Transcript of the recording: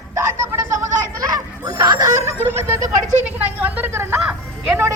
தாழ்த்தப்பட்ட சமுதாயத்துல ஒரு சாதாரண குடும்பத்துல இருந்து படிச்சு இன்னைக்கு நான் இங்க வந்திருக்கிறேன்னா என்னுடைய